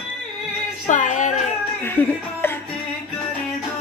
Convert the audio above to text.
Fire है।